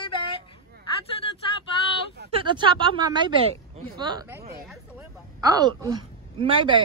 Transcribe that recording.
I took the top off. Took the top off my Maybach. You fuck? Oh, Maybach.